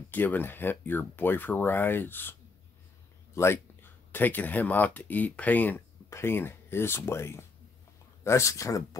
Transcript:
Giving him your boyfriend rides, like taking him out to eat, paying his way. That's the kind of